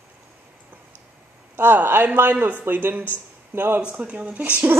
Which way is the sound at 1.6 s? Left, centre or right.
Right.